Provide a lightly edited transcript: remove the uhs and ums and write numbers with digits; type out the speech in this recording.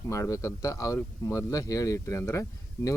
ಮಾಡ್ಬೇಕಂತ ಅವ್ರಿಗೆ ಮೊದಲು ಹೇಳಿಟ್ರಿ ಅಂದ್ರೆ ನೀವು.